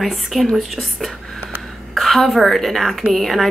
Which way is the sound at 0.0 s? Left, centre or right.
Centre.